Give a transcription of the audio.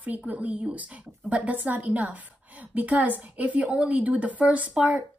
Frequently used. But that's not enough. Because if you only do the first part,